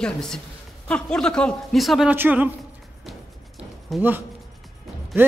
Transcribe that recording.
Gelmesin. Hah, orada kal. Nisa, ben açıyorum. Allah.